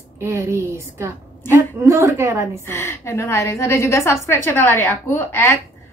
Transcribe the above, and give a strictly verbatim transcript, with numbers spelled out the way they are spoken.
Eh Rizka. At Nur Khairanisa. Nur Haris. Ada juga subscribe channel adik aku at.